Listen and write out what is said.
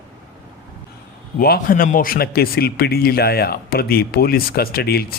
വാഹനമോഷണക്കേസിൽ പിടിയിലായ പ്രതി പോലീസ് കസ്റ്റഡിയിൽ.